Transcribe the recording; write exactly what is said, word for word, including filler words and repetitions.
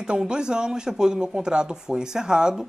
Então, dois anos depois do meu contrato foi encerrado.